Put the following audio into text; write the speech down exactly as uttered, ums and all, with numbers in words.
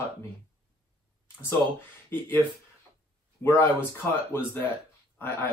Me. So if where I was cut was that I, I